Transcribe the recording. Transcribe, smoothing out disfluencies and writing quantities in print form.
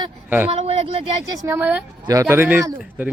तुम्हाला ओळखलं त्या चष्म्यामुळे. तरी मी आलो. तरी.